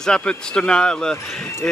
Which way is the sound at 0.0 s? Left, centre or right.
Centre.